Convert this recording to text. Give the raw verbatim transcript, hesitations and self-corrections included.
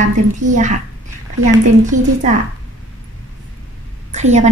ามเต็มที่อะค่ะ พยายามเต็มที่ที่จะ เคลียร์